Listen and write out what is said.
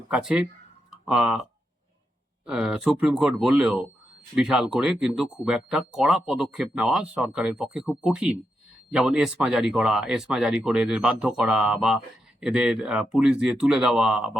কাছে supreme court বললেও বিশাল করে কিন্তু খুব একটা কড়া পদক্ষেপ নেওয়া সরকারের পক্ষে খুব কঠিন। যেমন এসমা জারি করা, এসমা জারি করে এদের বাধ্য করা বা এদের পুলিশ দিয়ে তুলে দেওয়া বা।